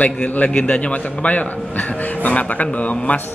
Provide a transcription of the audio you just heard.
Legendanya Macan Kemayoran mengatakan bahwa Mas